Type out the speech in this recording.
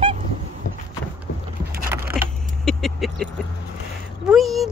What are you